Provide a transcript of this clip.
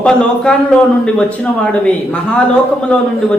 లోకాల్లో నుండి వచ్చిన వాడివి, మహాలోకములో నుండి.